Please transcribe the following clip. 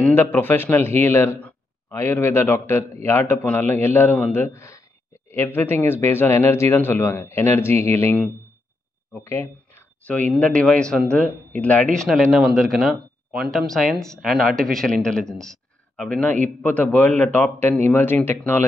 எந்த professional healer, Ayurveda doctor யார்கிட்ட போனாலும் எல்லோரும் வந்து everything is based on energy தான் சொல்லுவாங்க. Energy healing. Okay, so இந்த டிவைஸ் வந்து இதில் அடிஷ்னல் என்ன வந்திருக்குன்னா quantum science and artificial intelligence. அப்படின்னா இப்போ த வேர்ல்டில் top 10 emerging technology.